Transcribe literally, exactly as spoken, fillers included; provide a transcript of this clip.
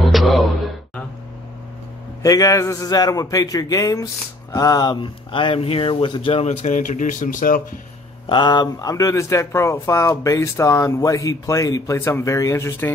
Hey guys, this is Adam with Patriot Games. Um, I am here with a gentleman that's going to introduce himself. Um, I'm doing this deck profile based on what he played. He played something very interesting.